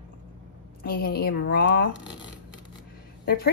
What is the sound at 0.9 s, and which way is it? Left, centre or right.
Speech, left.